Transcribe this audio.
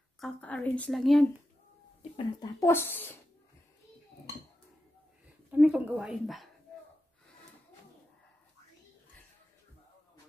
Kaka-arrange lang yan. Hindi pa natapos. Kami kong gawain ba?